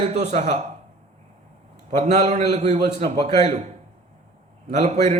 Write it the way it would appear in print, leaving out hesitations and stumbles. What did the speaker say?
సహా 14 నెలలకు ఇవ్వాల్సిన బకాయిలు 42.